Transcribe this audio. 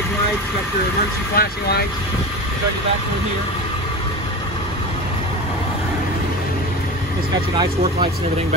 Lights, got your emergency flashing lights. Got your back door here. It's got your nice work lights and everything back.